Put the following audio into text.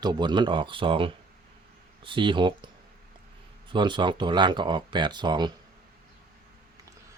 ตัวบนมันออก246ส่วนสองตัวล่างก็ออก82